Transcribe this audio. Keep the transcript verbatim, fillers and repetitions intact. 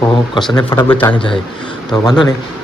કરશે ને ફટાફટ ચાર્જિંગ થાય, તો વાંધો નહીં.